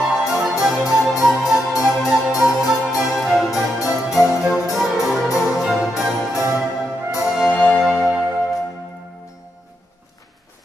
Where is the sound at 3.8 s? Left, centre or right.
Left.